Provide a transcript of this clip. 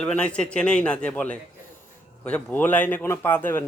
Galvanise সে চেনেই না যে বলে, বলছে ভুয়ো লাইনে কোনো পা দেবেন।